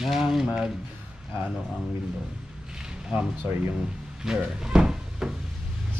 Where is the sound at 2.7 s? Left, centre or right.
Centre.